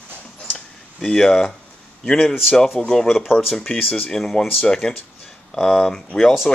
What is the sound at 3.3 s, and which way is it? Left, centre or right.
Speech, centre.